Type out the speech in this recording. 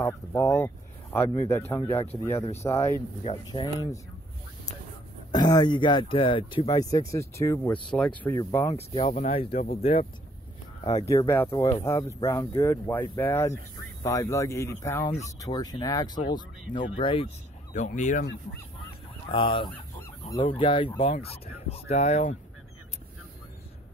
Off the ball. I'd move that tongue jack to the other side. You got chains. You got 2x6s tube with selects for your bunks, galvanized double dipped. Gear bath oil hubs, brown good, white bad, 5 lug, 80 pounds, torsion axles, no brakes, don't need them. Load guide, bunks style.